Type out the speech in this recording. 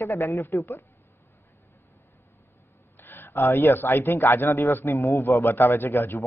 શકાય bank Nifty ઉપર? Yes, I think આજના દિવસની મૂવ બતાવે છે કે હજુ.